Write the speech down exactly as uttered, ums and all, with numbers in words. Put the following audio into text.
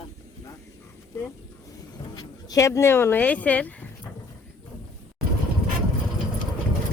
খেপ নেও না এই স্যার।